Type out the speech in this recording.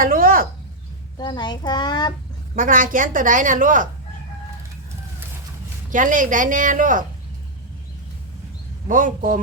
ลูก ตัวไหนครับ บักลาเขียนตัวใดนะลูก เขียนเลขใดแน่ลูก วงกลม